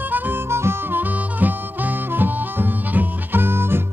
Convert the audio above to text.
(no speech)